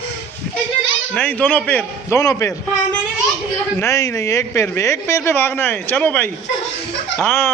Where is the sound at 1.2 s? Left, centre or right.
Left.